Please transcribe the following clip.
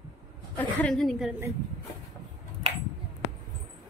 Current होनो ओंखारदों।